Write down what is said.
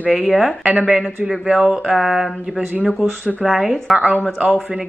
tweeën. En dan ben je natuurlijk wel je benzinekosten kwijt. Maar al met al vind ik